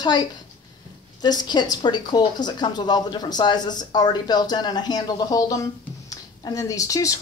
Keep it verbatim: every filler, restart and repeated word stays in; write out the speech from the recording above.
Type. This kit's pretty cool because it comes with all the different sizes already built in and a handle to hold them. And then these two